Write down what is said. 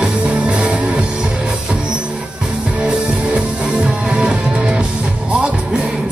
Odmień.